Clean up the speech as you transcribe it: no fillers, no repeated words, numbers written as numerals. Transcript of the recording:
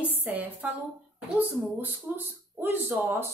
Encéfalo, os músculos, os ossos.